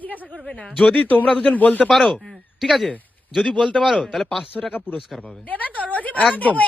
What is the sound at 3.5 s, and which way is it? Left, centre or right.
Speech, left.